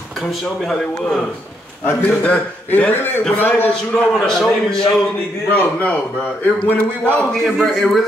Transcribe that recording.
Come show me how they was. I think that it really, the fact that you don't want to show me, bro. No, bro. When we walked in, bro, it really.